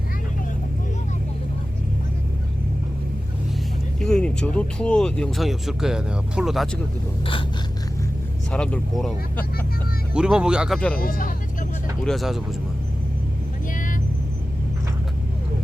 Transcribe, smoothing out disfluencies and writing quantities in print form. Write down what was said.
이거 형님 저도 투어 영상이 없을 거야. 내가 풀로 다 찍었거든. 사람들 보라고. 우리만 보기 아깝잖아, 그지? 우리가 자주 보지만. 아니야.